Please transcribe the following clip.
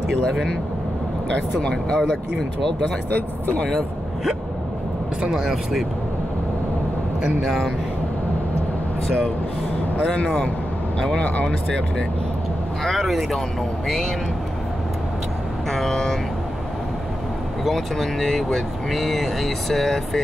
11. That's still not, or like even 12. That's still not enough. It's still not enough sleep. And so I don't know. I wanna stay up today. I really don't know, man. We're going to Monday with me, Isa,